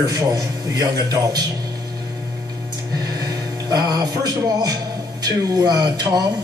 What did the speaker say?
Wonderful young adults. First of all, to Tom.